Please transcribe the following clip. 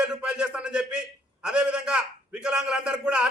రూపాయలు చేస్తానని చెప్పి, అదేవిధంగా వికలాంగులందరికీ కూడా.